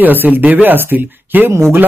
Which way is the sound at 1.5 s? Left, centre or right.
Right.